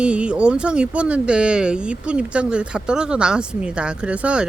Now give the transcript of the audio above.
엄청 이뻤는데 이쁜 잎장들이 다 떨어져 나갔습니다. 그래서.